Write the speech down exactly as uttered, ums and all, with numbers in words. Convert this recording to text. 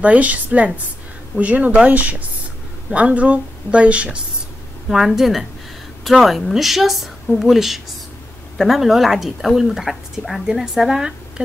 Dioecious plants و gynodioecious و androdioecious، وعندنا trimonoecious و polyecious، تمام، اللي هو العديد أو المتعدد. يبقى عندنا سبعة.